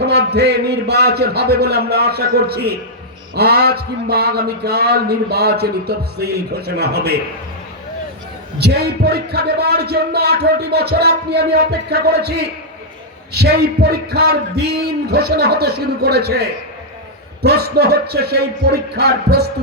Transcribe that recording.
মধ্যে নির্বাচন হবে বলে আমরা আশা করছি। আজ কিংবা আগামীকাল নির্বাচনী তফসিল ঘোষণা হবে। যেই পরীক্ষা দেওয়ার জন্য 18টি বছর আপনি আমি অপেক্ষা করেছি, সেই পরীক্ষার দিন ঘোষণা হতে শুরু করেছে। প্রশ্ন হচ্ছে, সেই পরীক্ষার প্রস্তুতি।